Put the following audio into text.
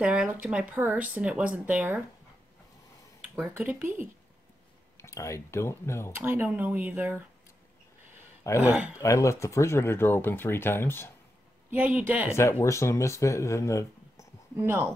There, I looked in my purse and it wasn't there. Where could it be? I don't know. I don't know either. I left the refrigerator door open 3 times. Yeah, you did. Is that worse than the misfit than the? No.